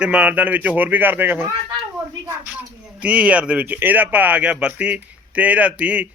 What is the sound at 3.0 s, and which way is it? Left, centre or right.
A man's voice, centre.